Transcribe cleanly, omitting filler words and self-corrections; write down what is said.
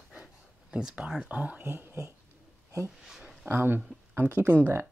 These bars. Oh, hey, hey, hey. I'm keeping that.